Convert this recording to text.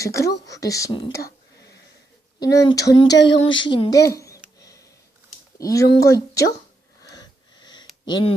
식으로 그렸습니다. 이는 전자 형식인데 이런 거 있죠? 얘는.